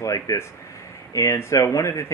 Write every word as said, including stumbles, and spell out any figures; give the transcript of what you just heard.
Like this. And so one of the things